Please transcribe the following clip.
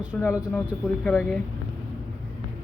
নিয়ে আলোচনা হচ্ছে পরীক্ষার আগে।